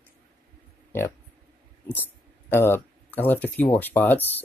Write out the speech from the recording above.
Yep. I left a few more spots.